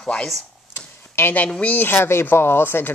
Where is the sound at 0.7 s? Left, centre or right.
Left.